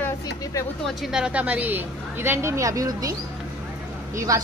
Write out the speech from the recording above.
CP ప్రభుత్వం వచ్చిన తర్వాత మరి ఇదండి మీ అభివృద్ధి. ఈ వర్ష.